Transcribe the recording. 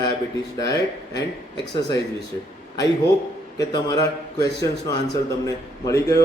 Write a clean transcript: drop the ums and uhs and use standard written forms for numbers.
Diabetes diet and exercise વિશે. I hope કે તમારા ક્વેશ્ચન્સનો આન્સર તમને મળી ગયો.